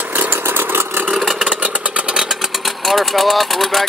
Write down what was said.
Water fell off and we're back.